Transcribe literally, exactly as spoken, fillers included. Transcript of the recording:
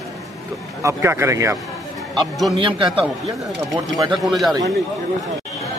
तो अब क्या करेंगे आप? अब जो नियम कहता है वो किया जाएगा। बोर्ड की बैठक होने जा रही है।